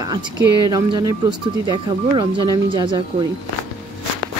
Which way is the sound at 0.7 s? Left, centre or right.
Centre.